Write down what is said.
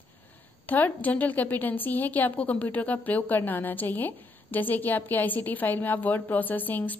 Third general competency है कि आपको कंप्यूटर का प्रयोग करना आना चाहिए, जैसे कि आपके आईसीटी फाइल में आप वर्ड प्रोसेसिंग,